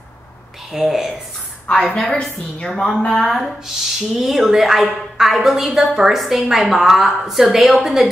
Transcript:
pissed. I've never seen your mom mad. I believe the first thing my mom, so they opened the